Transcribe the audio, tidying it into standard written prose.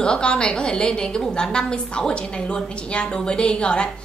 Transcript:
Nữa con này có thể lên đến cái vùng giá 56 ở trên này luôn anh chị nha, đối với DIG đấy.